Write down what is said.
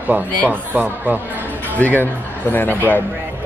Bum, bum, bum, bum. Vegan banana bread.